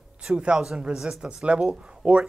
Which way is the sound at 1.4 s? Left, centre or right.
Right.